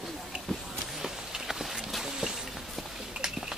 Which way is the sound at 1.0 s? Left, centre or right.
Centre.